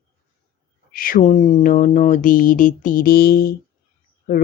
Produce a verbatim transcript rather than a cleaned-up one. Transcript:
শূন্য নদীর তীরে।